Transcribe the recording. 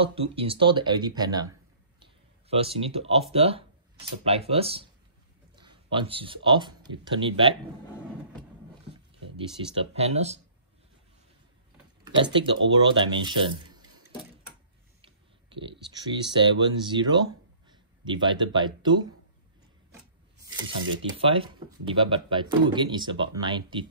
To install the LED panel, first you need to off the supply first. Once it's off, you turn it back. Okay, this is the panels. Let's take the overall dimension. Okay, it's 370 divided by 2, 685 divided by 2 again is about 92.